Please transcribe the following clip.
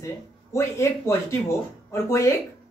कोई एक पॉजिटिव हो और कोई एक